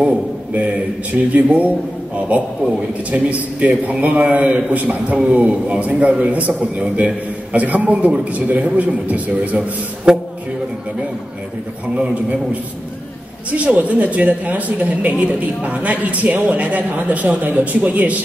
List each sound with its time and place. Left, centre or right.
0.0 s a man's voice: right
3.1 s a man's voice: right
10.1 s speech: centre
13.5 s speech: right